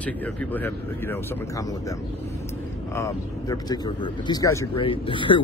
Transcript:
People that have, you know, something in common with them, their particular group. But these guys are great. They're very